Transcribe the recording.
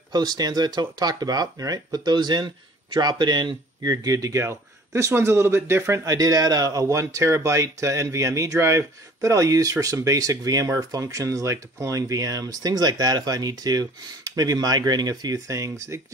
Post stands I talked about, all right? Put those in, drop it in, you're good to go. This one's a little bit different. I did add a 1 terabyte NVMe drive that I'll use for some basic VMware functions like deploying VMs, things like that if I need to, maybe migrating a few things.